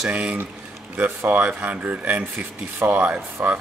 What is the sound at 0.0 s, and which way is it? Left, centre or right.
A man's voice, centre.